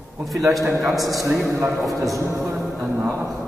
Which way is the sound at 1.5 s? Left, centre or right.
Right.